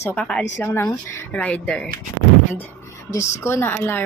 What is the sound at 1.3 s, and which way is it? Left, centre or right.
Speech, left.